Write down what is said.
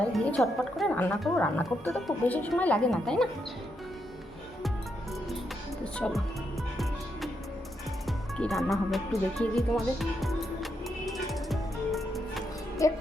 দিয়ে ঝটপট করে রান্না করবো। রান্না করতে তো খুব বেশি সময় লাগে না, তাই না? তো চলো, কি রান্না হবে একটু দেখিয়ে দিই তোমাদের।